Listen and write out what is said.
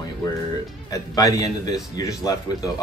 Where by the end of this, you're just left with a